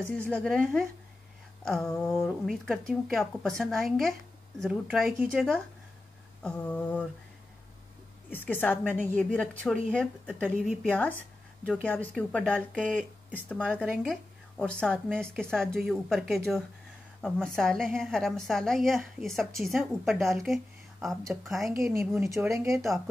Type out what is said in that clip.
लज़ीज़ लग रहे हैं और उम्मीद करती हूँ कि आपको पसंद आएंगे, ज़रूर ट्राई कीजिएगा। और इसके साथ मैंने ये भी रख छोड़ी है तली हुई प्याज, जो कि आप इसके ऊपर डाल के इस्तेमाल करेंगे। और साथ में इसके साथ जो ये ऊपर के जो मसाले हैं, हरा मसाला, या ये सब चीज़ें ऊपर डाल के आप जब खाएंगे, नींबू निचोड़ेंगे तो आपको।